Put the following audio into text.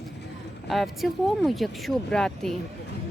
В цілому, якщо брати